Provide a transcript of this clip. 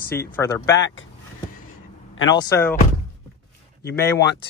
Seat further back. And also, you may want